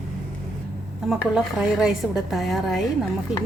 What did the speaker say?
നമുക്കുള്ള fry rice ഇവിടെ തയ്യാറായി. നമുക്ക്.